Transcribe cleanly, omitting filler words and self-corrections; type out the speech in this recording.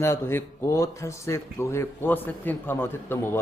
도 했고 탈색도 했고 세팅 파마도 했던 모발.